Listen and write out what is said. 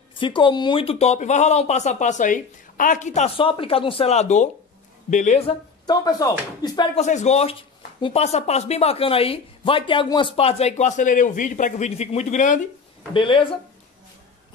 Ficou muito top. Vai rolar um passo a passo aí. Aqui tá só aplicado um selador, beleza? Então, pessoal, espero que vocês gostem. Um passo a passo bem bacana aí. Vai ter algumas partes aí que eu acelerei o vídeo para que o vídeo fique muito grande, beleza?